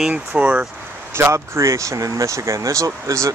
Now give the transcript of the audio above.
Mean for job creation in Michigan? Is it